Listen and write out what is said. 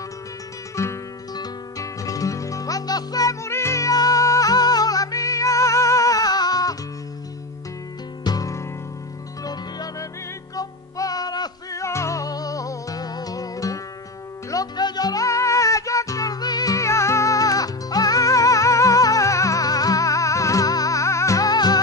Cuando se murió la mía, no tiene ni comparación lo que lloré yo aquel día.